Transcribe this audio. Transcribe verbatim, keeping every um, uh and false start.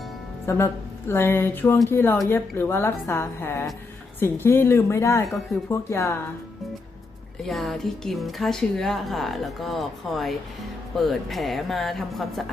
สำหรับในช่วงที่เราเย็บหรือว่ารักษาแผล สิ่งที่ลืมไม่ได้ก็คือพวกยา ยาที่กินฆ่าเชื้อค่ะ แล้วก็คอยเปิดแผลมาทำความสะ